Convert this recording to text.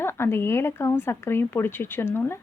அந்த ஏலக்காவும் சர்க்கரையும் பொடிச்சு வச்சிருந்தோம்ல,